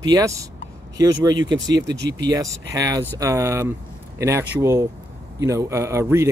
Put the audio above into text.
GPS, here's where you can see if the GPS has an actual, a reading.